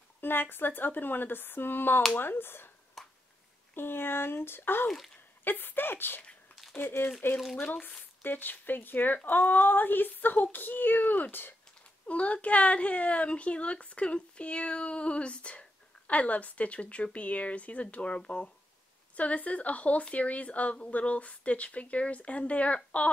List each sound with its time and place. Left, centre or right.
0.2 s a woman's voice: left
3.0 s a sound: centre
3.7 s a woman's voice: left
4.8 s speech: centre
5.4 s a woman's voice: left
7.3 s speech: centre
8.2 s speech: left
12.1 s speech: left